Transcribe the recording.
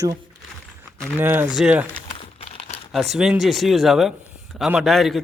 અને જે આ સ્વિનજી સ્વિચ આવે, આમાં ડાયરેક્ટ.